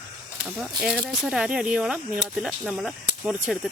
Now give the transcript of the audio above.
അപ്പോൾ ഏകദേശം ഒരു അര അടിയോളം നീളത്തിൽ നമ്മൾ മുറിച്ചെടുത്തിട്ട്.